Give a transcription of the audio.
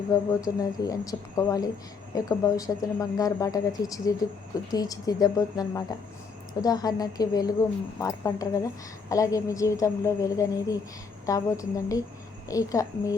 ఇవ్వబోతున్నది అని చెప్పుకోవాలి. మీ యొక్క భవిష్యత్తును బంగారు బాటగా తీర్చిదిద్దబోతుంది అనమాట. ఉదాహరణకి వెలుగు మార్పు అంటారు కదా, అలాగే మీ జీవితంలో వెలుగు అనేది రాబోతుందండి. ఇక మీ.